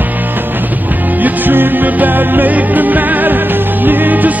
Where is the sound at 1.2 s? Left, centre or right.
Right.